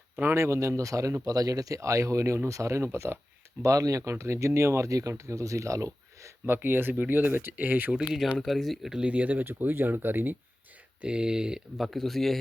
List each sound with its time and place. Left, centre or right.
0.3 s speech: right
3.6 s speech: right
4.1 s speech: right
6.4 s speech: right
8.4 s speech: centre
9.0 s speech: right
11.0 s speech: centre
11.9 s speech: centre